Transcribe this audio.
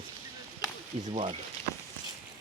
І зважу.